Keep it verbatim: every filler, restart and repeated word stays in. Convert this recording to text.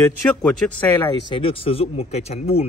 Phía trước của chiếc xe này sẽ được sử dụng một cái chắn bùn.